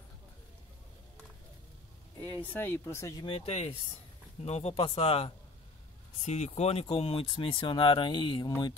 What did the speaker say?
E é isso aí, o procedimento é esse. Não vou passar silicone como muitos mencionaram aí,